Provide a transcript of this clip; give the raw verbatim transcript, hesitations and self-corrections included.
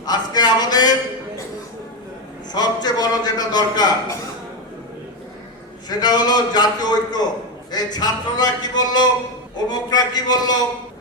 আজকে আমাদের সবচেয়ে বড় যেটা দরকার সেটা হলো জাতীয় ঐক্য। এই ছাত্ররা কি বলল, অমুকরা কি বলল।